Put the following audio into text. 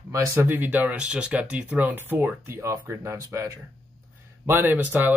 My Civivi Darius just got dethroned for the Off-Grid Knives Badger. My name is Tyler.